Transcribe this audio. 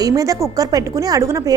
పొయ్యి మీద కుక్కర్ పెట్టుకుని అడుగున ప్లేట్.